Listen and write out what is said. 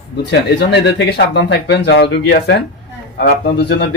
বুঝছেন? এই জন্য এদের থেকে সাবধান থাকবেন যারা রোগী আছেন। আর আপনাদের জন্য।